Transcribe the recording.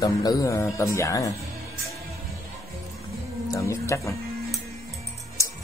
Tôm lứ, tôm giả nha, tôm nhất chắc này.